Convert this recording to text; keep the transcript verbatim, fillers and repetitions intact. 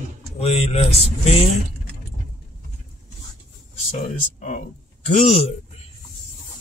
Way less spin. So it's all good.